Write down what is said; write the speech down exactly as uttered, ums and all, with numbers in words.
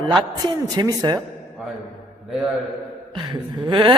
라틴 재밌어요? 아유, 레알.